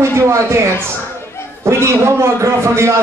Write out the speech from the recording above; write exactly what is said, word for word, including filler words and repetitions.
We do our dance, we need one more girl from the audience.